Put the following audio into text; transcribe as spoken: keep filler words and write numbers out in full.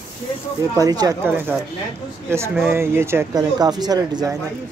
ये परी चेक करें सर, इसमें ये चेक करें, काफ़ी सारे डिज़ाइन है।